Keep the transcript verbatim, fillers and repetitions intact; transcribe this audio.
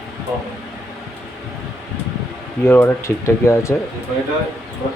Pure water ঠিকঠাকই আছে। এটা।